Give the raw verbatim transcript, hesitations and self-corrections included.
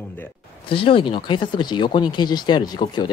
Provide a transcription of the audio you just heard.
んで。辻堂駅の改札口横に掲示してある時刻表。